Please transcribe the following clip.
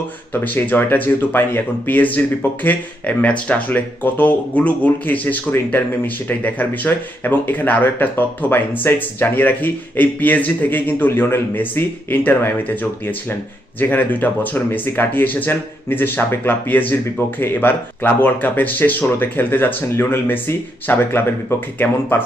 তবে সেই জয়টা যেহেতু পায়নি, এখন পিএসজির বিপক্ষে ম্যাচটা আসলে কতগুলো গোল খেয়ে শেষ করে ইন্টার মিয়ামি সেটাই দেখার বিষয়। এবং এখানে আরও একটা তথ্য বা ইনসাইটস জানিয়ে রাখি, এই পিএসজি থেকেই কিন্তু Lionel Messi inter মায়ামিতে যোগ দিয়েছিলেন, যেখানে 2টা বছর মেসি কাটিয়ে এসেছেন নিজের সাবেক ক্লাব পিএসজির বিপক্ষে। এবার ক্লাব ওয়ার্ল্ড কাপের শেষ 16তে খেলতে যাচ্ছেন লিওনেল মেসি। সাবেক ক্লাবের বিপক্ষে কেমন